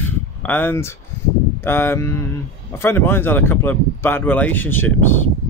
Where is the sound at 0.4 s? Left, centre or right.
Centre.